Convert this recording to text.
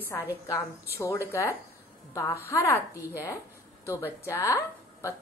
सारे काम छोड़कर बाहर आती है तो बच्चा।